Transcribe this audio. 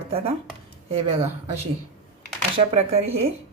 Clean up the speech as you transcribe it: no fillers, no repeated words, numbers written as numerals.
आता हे बघा, अशा प्रकारे हे.